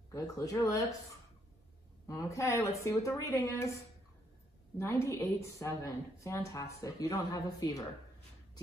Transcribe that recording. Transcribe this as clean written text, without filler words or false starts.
Good, close your lips. Okay, let's see what the reading is. 98.7, fantastic. You don't have a fever.